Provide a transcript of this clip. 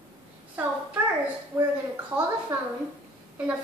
So first, we're going to call the phone, and the